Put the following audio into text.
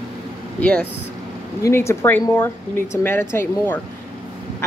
Yes, you need to pray more. You need to meditate more.